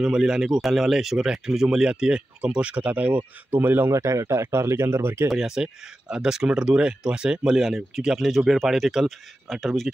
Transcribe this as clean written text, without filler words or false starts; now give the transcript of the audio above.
में मली लाने को डालने वाले। शुगर फैक्ट्री में जो मली आती है, कंपोस्ट खत आता है वो, तो मली लाऊंगा ट्रॉली के अंदर भर के। और यहाँ से 10 किलोमीटर दूर है, तो वहाँ से मली लाने को, क्योंकि अपने जो बेड़ पाड़े थे कल तरबूज की।